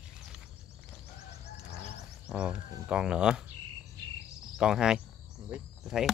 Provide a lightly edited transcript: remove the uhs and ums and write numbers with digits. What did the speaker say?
Ồ, con nữa. Con hai. Không biết. Tôi thấy.